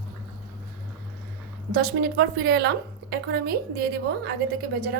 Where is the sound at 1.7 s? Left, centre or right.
Right.